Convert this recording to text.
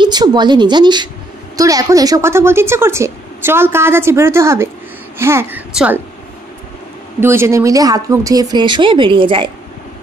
কিচ্ছু বলেনি জানিস। তোর এখন এসব কথা বলতে ইচ্ছে করছে? চল, কাজ আছে, বেরোতে হবে। হ্যাঁ চল। দুইজনে মিলে হাত মুখ ধুয়ে ফ্রেশ হয়ে বেরিয়ে যায়।